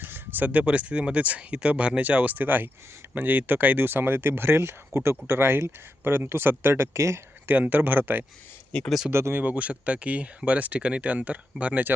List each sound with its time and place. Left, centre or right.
0.0 s speech: right
7.4 s speech: right
8.7 s speech: centre
9.1 s speech: right
9.4 s speech: right